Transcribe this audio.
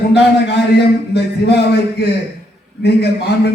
உண்டான காரியம் இந்த சிவாவைக்கு நீங்கள் மாண்பு.